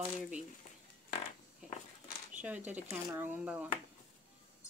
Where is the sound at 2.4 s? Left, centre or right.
Centre.